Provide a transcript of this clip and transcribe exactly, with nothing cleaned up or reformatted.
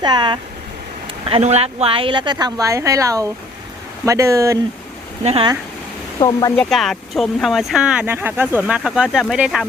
จะ อนุรักษ์ไว้แล้วก็ทำไว้ให้เรา มาเดิน นะคะ ชมบรรยากาศชมธรรมชาตินะคะ ก็ส่วนมากเขาก็จะไม่ได้ทำ